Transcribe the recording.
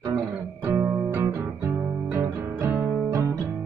(no speech)